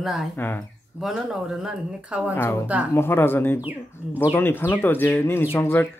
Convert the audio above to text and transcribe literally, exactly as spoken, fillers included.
Nai. Bono no rwnani hinui kha wansukgo ta. Maharaja ni bodolni phano to je nini chongjak.